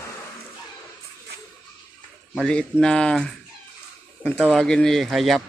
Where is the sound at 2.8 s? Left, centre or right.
Centre.